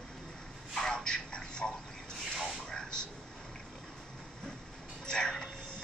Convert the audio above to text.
Crouch and follow me into the tall grass. There.